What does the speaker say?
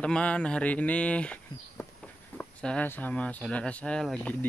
Teman, hari ini saya sama saudara saya lagi di